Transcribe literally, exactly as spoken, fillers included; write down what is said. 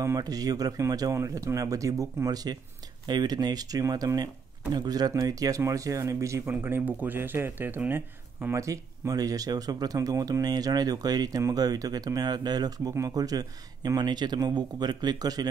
માટે જીઓગ્રાફીમાં જવાનું એટલે તમને આ બધી બુક મળશે. એવી રીતના હિસ્ટ્રીમાં તમને ગુજરાતનો ઇતિહાસ મળશે અને બીજી પણ ઘણી બુકો જે છે તે તમને આમાંથી મળી જશે. હવે સૌપ્રથમ તો હું તમને અહીંયા જણાવી દઉં કઈ રીતે મગાવી. તો કે તમે આ ડાયલોગ્સ બુકમાં ખુલશે, એમાં નીચે તમે બુક ઉપર ક્લિક કરશો એટલે.